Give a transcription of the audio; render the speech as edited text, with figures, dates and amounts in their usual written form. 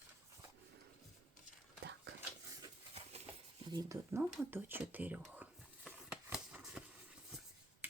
Так, від 1 до 4.